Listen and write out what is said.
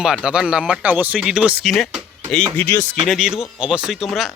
দাদার নাম্বারটা অবশ্যই দিয়ে দেবো স্ক্রিনে, এই ভিডিও স্ক্রিনে দিয়ে দেবো, অবশ্যই তোমরা।